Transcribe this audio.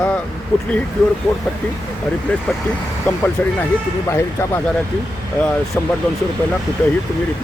कुठलीही QR code पट्टी, replace पट्टी कंपल्सरी नाही. तुम्ही बाहेरच्या बाजारातील 100-200 रुपयाला कुठेही तुम्ही.